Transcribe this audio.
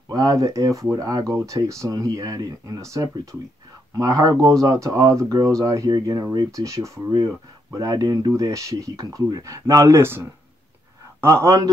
Why the F would I go take some, he added in a separate tweet. My heart goes out to all the girls out here getting raped and shit for real, but I didn't do that shit, he concluded. Now listen, I